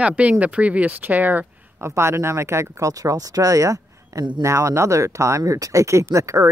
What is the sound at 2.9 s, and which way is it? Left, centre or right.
Speech, right.